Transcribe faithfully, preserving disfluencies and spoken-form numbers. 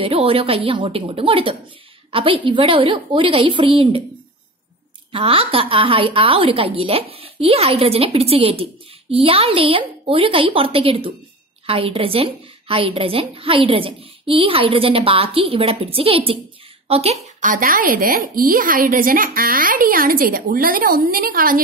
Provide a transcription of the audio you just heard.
ഓരോ കൈ അങ്ങോട്ടും ഇങ്ങോട്ടും കൊടുത്തു. അപ്പൊ ഇവിടെ ഒരു ഒരു കൈ ഫ്രീ ഉണ്ട്. ആ ആ ഒരു കയ്യില് ഈ ഹൈഡ്രജനെ പിടിച്ചു കയറ്റി. ഇയാളുടെയും ഒരു കൈ പുറത്തേക്ക് എടുത്തു. Hydrogen, hydrogen, hydrogen. ഈ ഹൈഡ്രജന്റെ ബാക്കി ഇവിടെ പിടിച്ച് കയറ്റി. ഓക്കെ, അതായത് ഈ ഹൈഡ്രജനെ ആഡ് ചെയ്യാണ് ചെയ്തത്. ഉള്ളതിനെ ഒന്നിനെ കളഞ്ഞിട്ട്.